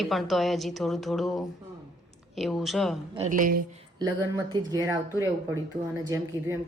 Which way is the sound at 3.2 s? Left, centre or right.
Right.